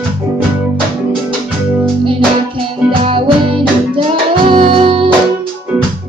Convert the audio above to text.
And I can die when I'm done.